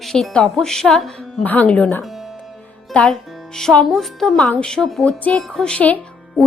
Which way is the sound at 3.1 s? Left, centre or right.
Centre.